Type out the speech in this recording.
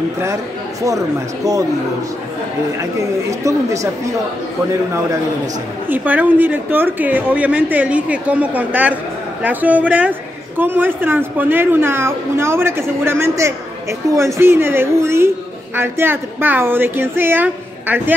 Encontrar formas, códigos. Es todo un desafío poner una obra de él en escena. Y para un director que obviamente elige cómo contar las obras, ¿cómo es transponer una obra que seguramente estuvo en cine de Woody al teatro, va, o de quien sea, al teatro?